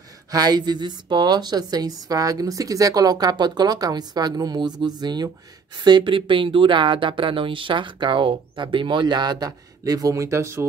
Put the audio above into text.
Raízes expostas, sem esfagno. Se quiser colocar, pode colocar um esfagno musgozinho, sempre pendurada para não encharcar, ó. Tá bem molhada, levou muita chuva.